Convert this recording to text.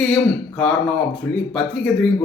காரணம் அப்படின்னு சொல்லி பத்திரிகை துறையும்.